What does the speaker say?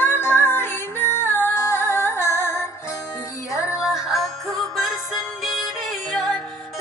Mainan. Biarlah aku bersendirian.